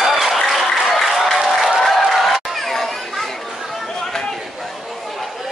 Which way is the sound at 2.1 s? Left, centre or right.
Centre.